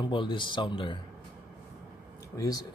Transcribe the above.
Example, this sounder. This